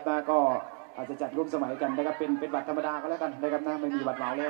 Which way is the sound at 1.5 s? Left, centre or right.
Centre.